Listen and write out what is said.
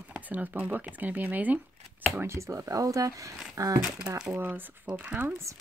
It's an Usborne book, it's going to be amazing. So when she's a little bit older, and that was £4.